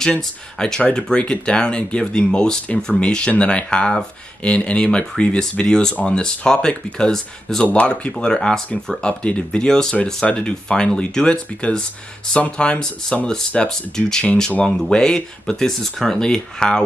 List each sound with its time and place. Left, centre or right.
0.0 s speech: centre
7.6 s speech: left
13.7 s speech: centre